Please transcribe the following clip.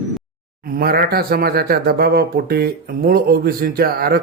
मराठा समाजाच्या दबावापोटी मूळ ओबीसींच्या.